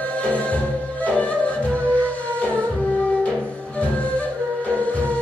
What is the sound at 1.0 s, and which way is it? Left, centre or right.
Music, left.